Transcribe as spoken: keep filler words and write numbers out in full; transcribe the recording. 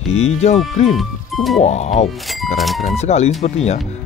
Hijau green. Wow, keren-keren sekali sepertinya.